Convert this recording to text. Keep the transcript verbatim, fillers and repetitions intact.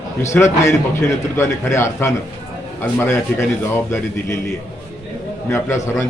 विसरत नाही आणि पक्ष नेतृत्वाने खऱ्या अर्थानं आज मला या ठिकाणी जबाबदारी दिलेली आहे. मी आपल्या सर्वांच्या.